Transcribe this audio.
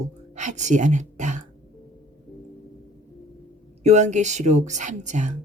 하지 않았다. 요한계시록 3장.